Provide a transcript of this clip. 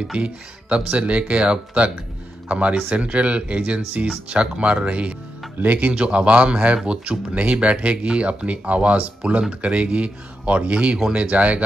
थी, तब से लेके अब तक हमारी सेंट्रल एजेंसीज झक मार रही है। लेकिन जो अवाम है वो चुप नहीं बैठेगी, अपनी आवाज़ बुलंद करेगी और यही होने जाएगा।